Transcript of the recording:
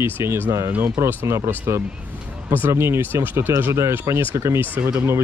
Есть, я не знаю, но просто-напросто по сравнению с тем, что ты ожидаешь по несколько месяцев это в Новой